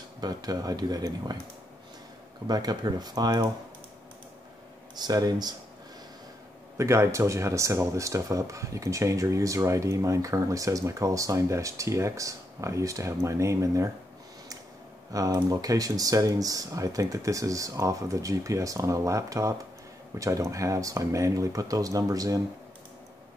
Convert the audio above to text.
But I do that anyway. Go back up here to File, Settings. The guide tells you how to set all this stuff up. You can change your user ID. Mine currently says my call sign dash TX. I used to have my name in there. Location settings, I think that this is off of the GPS on a laptop, which I don't have, so I manually put those numbers in.